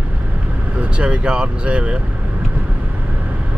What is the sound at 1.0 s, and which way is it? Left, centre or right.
Speech, right.